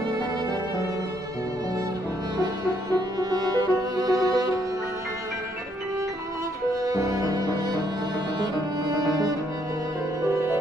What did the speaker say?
(no speech)